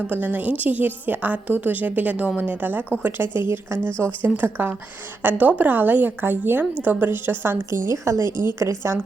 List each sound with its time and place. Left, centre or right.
0.1 s a woman's voice: right